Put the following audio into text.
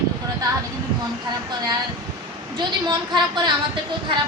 করে, তাহলে কিন্তু মন খারাপ করে। আর যদি মন খারাপ করে আমার থেকেও খারাপ।